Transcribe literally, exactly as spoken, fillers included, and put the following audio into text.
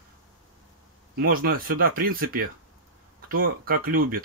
Можно сюда, в принципе, кто как любит.